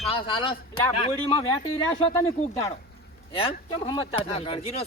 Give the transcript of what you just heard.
હા, ચાલો. એટલે આ બોડીમાં વેટી રહ્યા છો તમે કોક દાડો. એમ? કેમ સમજતા જ નહીં? આ ગણજીનો.